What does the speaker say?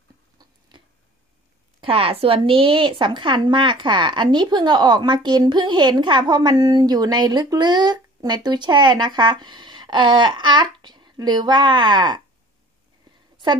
ค่ะ ส่วนนี้สำคัญมากค่ะ อันนี้เพิ่งเอาออกมากินเพิ่งเห็นค่ะ เพราะมันอยู่ในลึกๆในตู้แช่นะคะ อาร์ตหรือว่า สะ